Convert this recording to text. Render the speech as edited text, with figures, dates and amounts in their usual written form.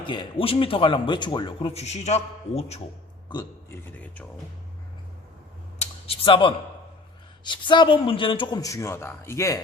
50m 가려면 몇 초 걸려? 그렇지. 시작 5초. 끝. 이렇게 되겠죠. 14번. 14번 문제는 조금 중요하다. 이게.